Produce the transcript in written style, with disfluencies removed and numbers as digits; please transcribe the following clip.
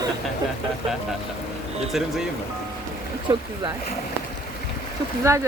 Yeterince iyi mi? Çok güzel. Çok güzel.